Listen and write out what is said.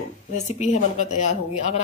Recipe है बनकर तैयार होगी। अगर।